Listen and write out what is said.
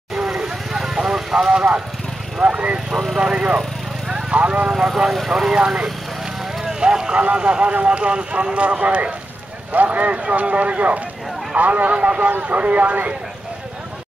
ও সাদা মুখের সৌন্দর্য আলোর মতন ছড়িয়ে আনে, মুখখানা দেখার মতন সুন্দর করে, মুখের সৌন্দর্য আলোর মতন ছড়িয়ে আনে।